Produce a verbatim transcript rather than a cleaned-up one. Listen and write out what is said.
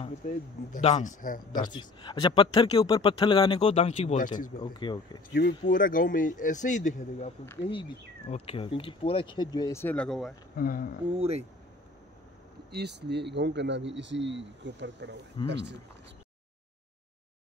दांग। हाँ, अच्छा, पत्थर के ऊपर पत्थर लगाने को दांगचिक बोलते हैं। Okay okay. ये पूरा गांव में ऐसे ही दिखाई देगा आपको कहीं भी। ओके, क्योंकि पूरा खेत जो है ऐसे लगा हुआ है पूरे, इसलिए गांव का नाम ही इसी के ऊपर पड़ा हुआ है।